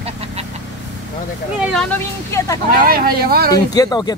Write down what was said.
Mire, yo ando bien inquieta con Me vayas a llevar. ¿Inquieta o quieta?